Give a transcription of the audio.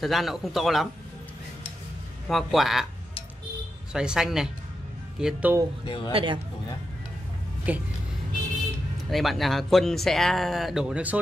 Thật ra nó cũng không to lắm. Hoa quả, xoài xanh này, tía tô, rất đẹp. Ok. Đây bạn Quân sẽ đổ nước sốt.